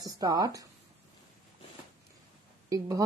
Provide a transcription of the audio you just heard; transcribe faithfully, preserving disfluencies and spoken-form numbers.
Start. एक बहुत।